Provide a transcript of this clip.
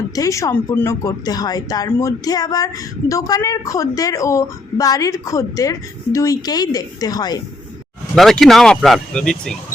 মধ্যেই সম্পূর্ণ করতে হয়। তার মধ্যে আবার দোকানের খদ্দের ও বাড়ির খদ্দের দুইকেই দেখতে হয়। দাদা, কি নাম আপনার? প্রদীপ সিং।